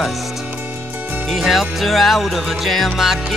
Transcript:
He helped her out of a jam. I